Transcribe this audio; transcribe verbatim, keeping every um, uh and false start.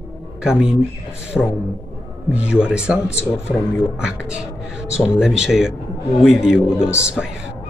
Coming from your results or from your act. So let me share with you those five.